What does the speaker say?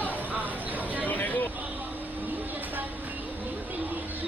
New Jalpaiguri, New Delhi.